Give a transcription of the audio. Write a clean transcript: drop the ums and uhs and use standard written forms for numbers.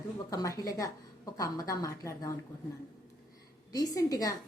ఒక మహిళగా, ఒక అమ్మగా మాట్లాడదాం అనుకుంటున్నాను. రీసెంట్గా